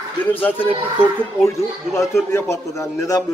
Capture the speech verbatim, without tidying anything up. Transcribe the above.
Benim zaten hep bir korkum oydu. Bu radyatör niye patladı? Yani neden böyle?